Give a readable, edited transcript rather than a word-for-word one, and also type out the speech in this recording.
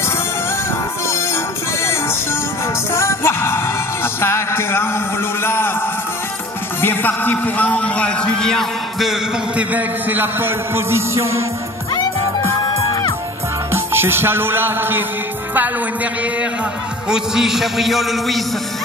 Ouah, attaque Ambre Lola. Bien parti pour Ambre Julien de Pont-Évêque, c'est la pole position. Chez Chalola qui est pas loin derrière, aussi Chabriol Louise.